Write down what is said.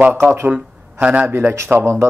Təbəqatul Hənəbilə kitabında.